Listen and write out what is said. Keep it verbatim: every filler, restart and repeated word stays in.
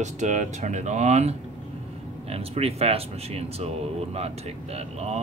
Just uh, turn it on, and it's a pretty fast machine, so it will not take that long.